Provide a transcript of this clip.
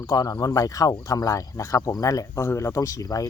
กรหนอนม้วนใบเข้าทำลายนะครับผมนั่นแหละก็คือเราต้องฉีดไว้